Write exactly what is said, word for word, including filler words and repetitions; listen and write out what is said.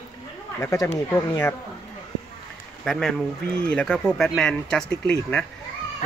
แล้วก็จะมีพวกนี้ครับ Batman Movie แล้วก็พวก Batman Justice League นะ